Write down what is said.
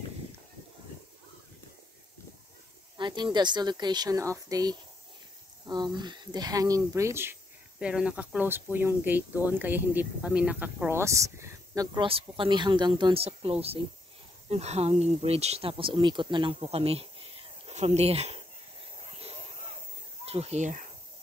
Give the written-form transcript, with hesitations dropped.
I think that's the location of the hanging bridge. Pero naka-close po yung gate doon kaya hindi po kami naka-cross. Nag-cross po kami hanggang doon sa closing ng hanging bridge. Tapos umikot na lang po kami from there through here.